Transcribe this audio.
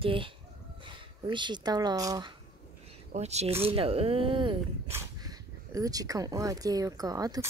Chị ứ chỉ tao là ô chị đi lỡ ứ chỉ không ô chị có thức.